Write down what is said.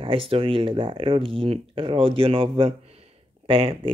Estoril da Rodionov perde.